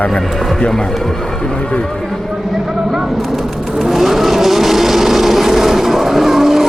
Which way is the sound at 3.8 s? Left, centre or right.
Centre.